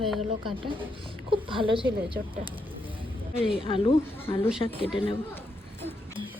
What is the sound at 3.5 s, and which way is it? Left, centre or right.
Speech, left.